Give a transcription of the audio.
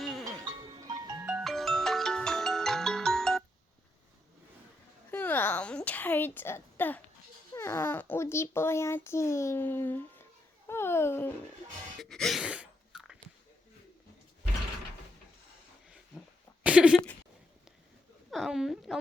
잘 잤다. 아, 옷 입어야지. 어.